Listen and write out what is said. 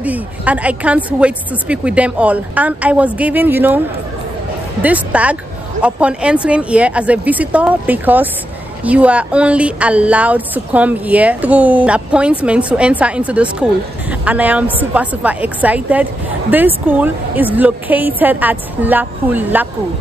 And I can't wait to speak with them all. And I was given, you know, this tag upon entering here as a visitor because you are only allowed to come here through an appointment to enter into the school. And I am super, super excited. This school is located at Lapu Lapu.